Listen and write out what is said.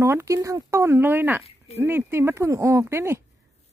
นอนกินทั้งต้นเลยน่ะ นี่มันเพิ่งออกเด้นี่